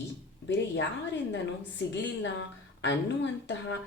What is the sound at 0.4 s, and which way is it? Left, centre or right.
Speech, left.